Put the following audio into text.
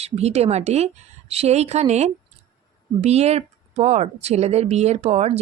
ভিটে মাটি, সেইখানে বিয়ের পর, ছেলেদের বিয়ের পর।